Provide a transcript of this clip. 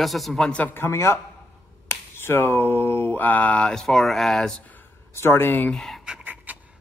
We also have some fun stuff coming up. So as far as starting